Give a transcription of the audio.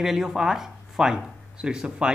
Value of r? 5. So it's a 5.